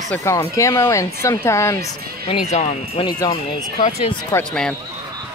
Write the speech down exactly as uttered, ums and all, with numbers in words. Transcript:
Also call him Camo, and sometimes when he's on when he's on his crutches, Crutch Man.